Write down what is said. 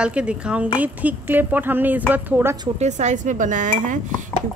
के दिखाऊंगी। Thick clay pot हमने इस बार थोड़ा छोटे साइज़ में बनाया है।